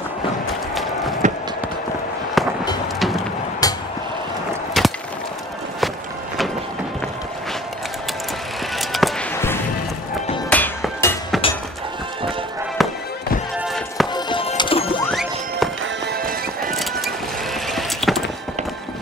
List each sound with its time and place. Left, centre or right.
1.2 s a sound: right
2.4 s music: centre
3.6 s a sound: centre
4.8 s a sound: centre
8.7 s music: centre
12.8 s music: centre
14.1 s music: left
15.0 s music: centre
15.8 s music: right
17.6 s vehicle: centre